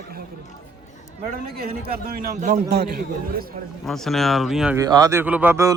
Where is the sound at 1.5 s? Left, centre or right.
Right.